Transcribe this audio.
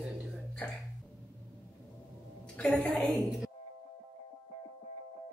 Didn't do it. Okay. Okay, that kind of ate.